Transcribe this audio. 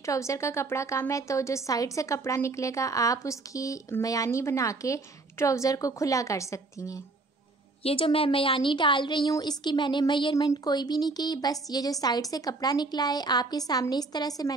Trouser का कपड़ा कम है तो जो साइड से कपड़ा निकलेगा आप उसकी मयानी बना के ट्राउज़र को खुला कर सकती हैं। ये जो मैं मयानी डाल रही हूँ इसकी मैंने मेजरमेंट कोई भी नहीं की, बस ये जो साइड से कपड़ा निकला है आपके सामने इस तरह से।